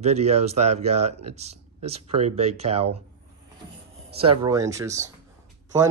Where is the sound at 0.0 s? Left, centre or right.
Right.